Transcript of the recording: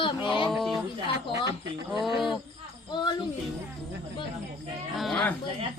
โอ้ โอ้ โอ้ ลุง เบิ่ง อ่า ยายแอด